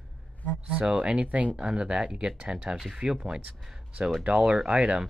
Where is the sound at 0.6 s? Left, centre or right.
Right.